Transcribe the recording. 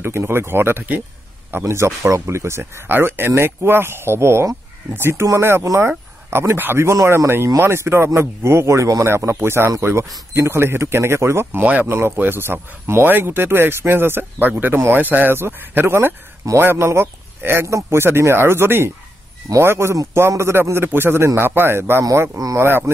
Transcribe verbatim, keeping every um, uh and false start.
কিন্তু খালি ঘৰতে থাকি আপুনি জব কৰক বুলি কৈছে। আৰু এনেকুৱা হ'ব যিটো মানে আপোনাৰ আপুনি ভাবিব নোৱাৰে, মানে ইমান স্পীডত আপোনাক গ্ৰ' কৰিব, মানে আপোনাৰ পইচা আৰ্ণ কৰিব। কিন্তু খালি সেইটো কেনেকৈ কৰিব মই আপোনালোকক কৈ আছোঁ। চাওক, মই গোটেইটো এক্সপিৰিয়েঞ্চ আছে বা গোটেইটো মই চাই আছোঁ, সেইটো কাৰণে মই আপোনালোকক একদম পইচা দিমেই। আৰু যদি মই কৈছোঁ, কোৱা মতে যদি আপুনি যদি পইচা যদি নাপায় বা মই মানে আপুনি।